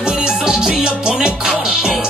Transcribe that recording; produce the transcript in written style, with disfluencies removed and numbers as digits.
With his OG up on that corner.